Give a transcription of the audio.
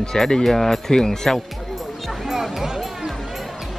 Sẽ đi thuyền sâu.